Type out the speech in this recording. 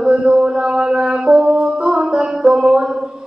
تبدون وما كنتم تكتمون.